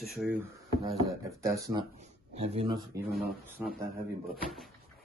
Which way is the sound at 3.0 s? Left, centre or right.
Right.